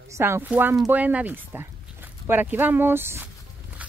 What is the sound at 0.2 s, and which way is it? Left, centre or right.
Speech, centre.